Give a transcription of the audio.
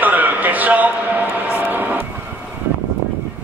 決勝。